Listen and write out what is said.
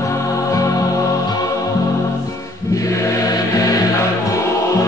Tiene el